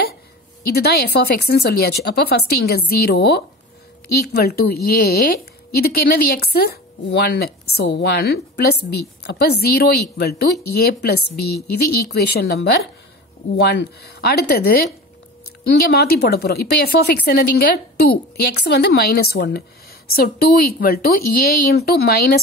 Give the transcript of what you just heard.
இதுதான் F of எக்ஸ்ன்னு சொல்லியாச்சு. அப்போ ஃபர்ஸ்ட் இங்க 0 ஈக்குவல் டு ஏ, இதுக்கு என்னது x? 1. So 1 plus b. அப்போ 0 equal to a plus b. இது ஈக்குவேஷன் நம்பர் 1. அடுத்தது இங்க மாத்தி போட போறோம். இப்போ F of X என்னது இங்க? 2, எக்ஸ் வந்து -1. So 2 equal to a into minus.